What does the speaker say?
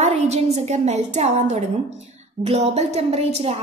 ആ റീജിയൻസ് ഒക്കെ മെൽറ്റ് ആവാൻ തുടങ്ങും. Global temperature.